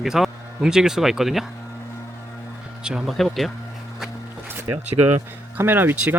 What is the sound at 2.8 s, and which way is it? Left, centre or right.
Speech, centre.